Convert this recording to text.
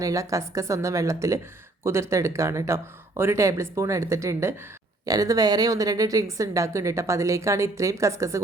കസ്കസ് ഒന്ന് വെള്ളത്തിൽ കുതിർത്തെടുക്കുകയാണ് കേട്ടോ. 1 ടേബിൾ സ്പൂൺ എടുത്തിട്ടുണ്ട്. ഞാനിത് വേറെ 1-2 ഡ്രിങ്ക്സ് ഉണ്ടാക്കുന്നുണ്ട് കേട്ടോ. അപ്പോൾ അതിലേക്കാണ് ഇത്രയും കസ്കസ്.